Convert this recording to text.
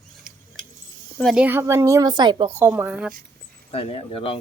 สวัสดีครับวันนี้มาใส่ปลอกคอหมาครับ ใส่แล้วเดี๋ยวลอง